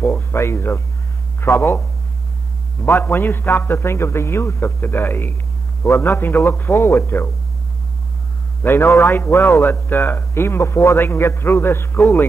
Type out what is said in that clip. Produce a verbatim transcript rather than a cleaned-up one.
Phase of trouble. But when you stop to think of the youth of today, who have nothing to look forward to, they know right well that uh, even before they can get through their schooling,